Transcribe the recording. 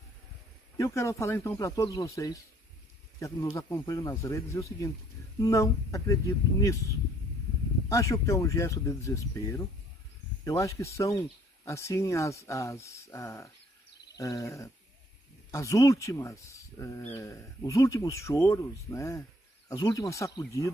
Eu quero falar então para todos vocês que nos acompanham nas redes é o seguinte: não acredito nisso. Acho que é um gesto de desespero. Eu acho que são assim os últimos choros, né? As últimas sacudidas.